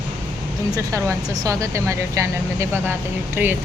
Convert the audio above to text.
तुमचं सर्वांचं स्वागत आहे माझ्या चॅनलमध्ये. बघा, आता ही ट्रे.